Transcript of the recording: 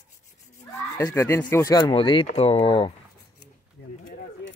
Es que le tienes que buscar el modito.